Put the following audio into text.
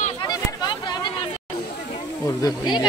और देखो ये।